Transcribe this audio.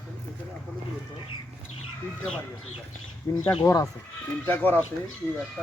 এখানে আসলে মূলত তিনটা বাড়ি আছে এখানে। তিনটা ঘর আছে। তিনটা ঘর আছে। এই একটা।